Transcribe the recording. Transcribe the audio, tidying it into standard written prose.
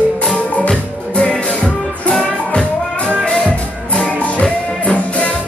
When the roots run over, we share.